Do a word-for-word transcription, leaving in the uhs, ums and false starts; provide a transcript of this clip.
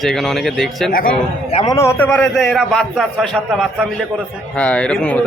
এখানে অনেকে দেখছেন তো। এখন এমনও হতে পারে যে এরা বাচ্চা ছয় সাতটা বাচ্চা মিলে করেছে। হ্যাঁ, এরকম। কিন্তু।